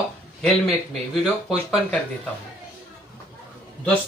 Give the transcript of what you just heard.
Helmet में video postpone कर देता हूँ। दोस्तों।